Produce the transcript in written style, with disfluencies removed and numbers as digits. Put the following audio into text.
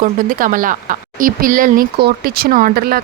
ఉంటుంది కమల. ఈ పిల్లల్ని కోర్టు ఇచ్చిన ఆర్డర్లా.